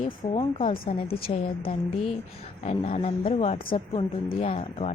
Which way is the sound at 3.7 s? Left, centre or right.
Left.